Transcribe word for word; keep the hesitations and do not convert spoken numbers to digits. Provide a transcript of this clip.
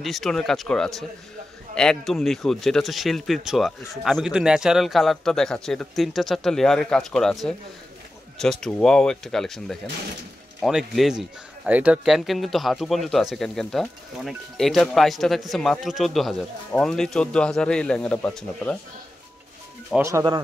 স্টোনের কাজ করা আছে, একদম নিখুঁত, যেটা হচ্ছে শিল্পীর ছোঁয়া। আমি কিন্তু ন্যাচারাল কালারটা দেখাচ্ছি, এটা তিনটা চারটা লেয়ারের কাজ করা আছে। জাস্ট ওয়াও একটা কালেকশন দেখেন, অনেক গ্লেজি। আর এটার can can কিন্তু হাঁটু পর্যন্ত আছে ক্যান ক্যানটা। এটার প্রাইসটা থাকতেছে মাত্র চোদ্দ হাজার, অনলি চোদ্দ হাজারে এই লেহেঙ্গাটা পাচ্ছেন আপনারা। অসাধারণ।